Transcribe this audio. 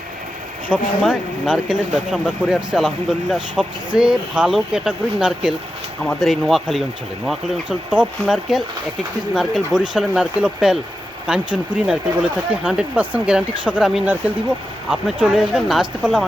সবসময় নারকেলের ব্যবসা আমরা করে আসছি আলহামদুলিল্লাহ। সবচেয়ে ভালো ক্যাটাগরির নারকেল আমাদের এই নোয়াখালী অঞ্চলে, নোয়াখালী অঞ্চল টপ নারকেল, এক এক পিস নারকেল বরিশালের নারকেল ও পেল কাঞ্চনপুরি নারকেল বলে থাকি। 100% গ্যারান্টি সহকারে আমি নারকেল দিব। আপনি চলে আসবেন, না আসতে পারলে।